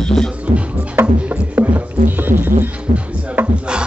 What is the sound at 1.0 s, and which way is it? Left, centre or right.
Speech, right.